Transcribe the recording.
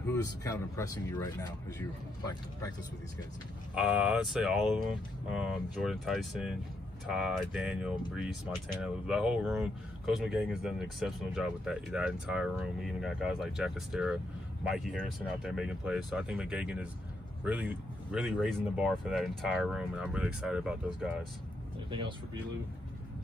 Who is kind of impressing you right now as you practice with these guys? I'd say all of them. Jordan Tyson, Ty, Daniel, Brees, Montana, the whole room. Coach McGeoghan's done an exceptional job with that entire room. We even got guys like Jack Estera, Mikey Harrison out there making plays. So I think McGeoghan is really, really raising the bar for that entire room, and I'm really excited about those guys. Anything else for Bilu?